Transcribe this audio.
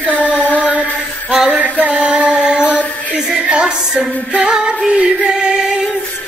God. Our God is an awesome God. He reigns.